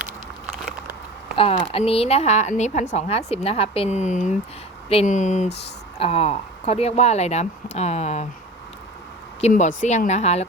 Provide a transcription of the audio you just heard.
อันนี้นะคะ อันนี้1,250นะคะ เป็น เขาเรียกว่าอะไรนะ กิมบอเซียงนะคะแล้ว